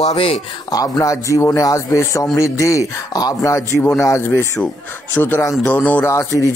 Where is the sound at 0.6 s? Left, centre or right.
Left.